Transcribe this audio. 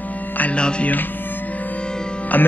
I love you.